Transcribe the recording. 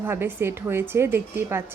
ভাবে সেট হয়েছে, দেখতেই পাচ্ছেন।